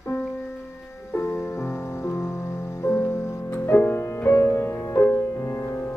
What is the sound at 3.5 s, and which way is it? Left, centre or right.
Music, left.